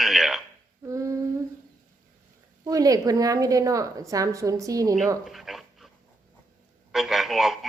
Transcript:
แหละ อืม อุ้ย เลขเพิ่นงามอยู่เด้เนาะ 304 นี่เนาะ เพิ่นก็หัวม